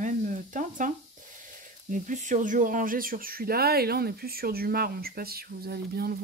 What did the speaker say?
Même teinte, hein. On est plus sur du orangé sur celui-là, et là on est plus sur du marron. Je sais pas si vous allez bien le voir.